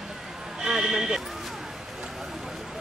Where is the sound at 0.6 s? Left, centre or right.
Centre.